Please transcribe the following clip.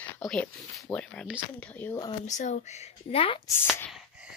Okay, whatever. I'm just gonna tell you. So that's.